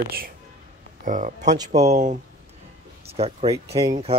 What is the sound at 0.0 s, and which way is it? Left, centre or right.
Speech, right.